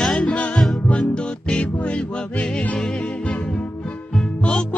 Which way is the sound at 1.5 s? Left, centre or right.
Left.